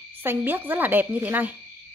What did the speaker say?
Xanh biếc rất là đẹp như thế này.